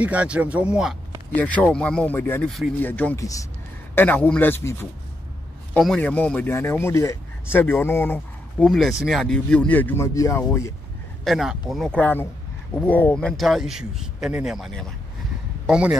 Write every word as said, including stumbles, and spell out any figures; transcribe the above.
Kan kyerɛ m sɛ ɔmo a yɛhwɛ ɔmo ama ɔmo aduane free no yɛ junkies ɛna homeless people. Ɔmo ne yɛma ɔmo aduane. Ɔmo deɛ, sɛbi, ɔno no homeless ne adeɛ bi, ɔne adwuma biara a ɔyɛ, ɛna ɔno koraa no obi wɔ wɔ mental issues ɛne nneɛma nneɛma ɔmo ne.